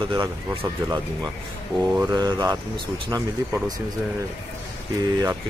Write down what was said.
तेरा घर पर सब जला दूंगा। और रात में सूचना मिली पड़ोसियों से कि आपके।